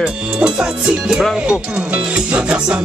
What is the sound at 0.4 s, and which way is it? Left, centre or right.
Music, centre.